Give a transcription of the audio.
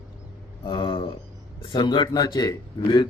संघटनाचे विवेक.